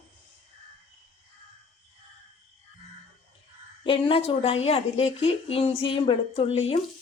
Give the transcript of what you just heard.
എണ്ണ ചൂടായി അതിലേക്ക് ഇഞ്ചിയും വെളുത്തുള്ളിയും.